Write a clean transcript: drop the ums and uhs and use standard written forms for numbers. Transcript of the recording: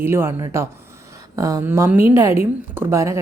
വെയിലുമാണ് കേട്ടോ. മമ്മിയും ഡാഡിയും കുർബാന.